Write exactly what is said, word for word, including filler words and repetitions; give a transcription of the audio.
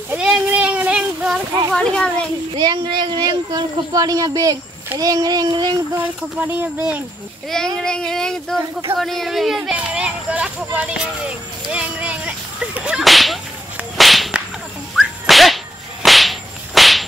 रेंग रेंग रेंग तोर खोपड़िया बेंग, रेंग रेंग रेंग तोर खोपड़िया बेंग, रेंग रेंग रेंग तोर खोपड़िया बेंग, रेंग रेंग रेंग तोर खोपड़िया बेंग, रेंग रेंग रेंग तोरा खोपड़िया बेंग, रेंग रेंग रेंग।